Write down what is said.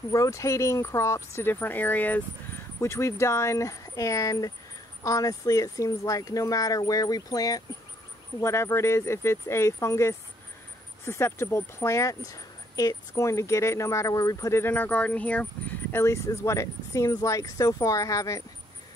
Rotating crops to different areas, which we've done, and honestly it seems like no matter where we plant, whatever it is, if it's a fungus susceptible plant, it's going to get it no matter where we put it in our garden here. At least is what it seems like so far. I haven't